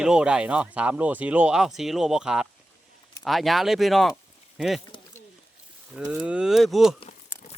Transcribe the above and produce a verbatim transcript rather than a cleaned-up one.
โลได้เนาะสามโลสี่โลเอ้าสี่โลบ่ขาด อะหยาเลยพี่น้องนี่ เอ้ยผู้